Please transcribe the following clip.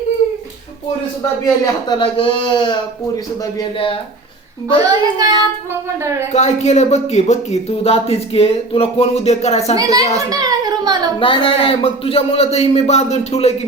पोरी सुद्धा बियाल्या हाताला ग, पोरी सुद्धा बियाल्या. बघ. अयो, हे काय आत मग गुंडाळलंय? काय केलं बघ की, बघ की, तू दातीच के, तुला कोण उद्योग करायला सांगतो मी नाही का असं? गुंडाळलं हे रुमाला. नाही नाही नाही, मग तुझ्यामुळे तर मी बांधून ठेवलंय की.